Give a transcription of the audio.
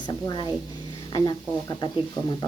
Sa buhay, anak ko, kapatid ko, mga.